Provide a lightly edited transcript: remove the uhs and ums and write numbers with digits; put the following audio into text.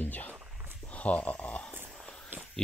神社。はあ。